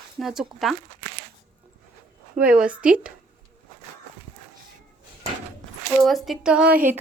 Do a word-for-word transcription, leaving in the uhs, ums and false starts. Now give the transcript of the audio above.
न चुकता व्यवस्थित व्यवस्थित हे.